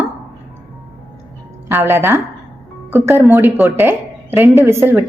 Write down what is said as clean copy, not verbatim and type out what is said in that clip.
அவ்வளோதான். குக்கர் மூடி போட்டு 2 விசில் விட்டு.